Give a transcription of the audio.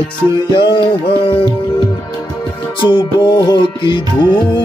यहाँ सुबह की धूप।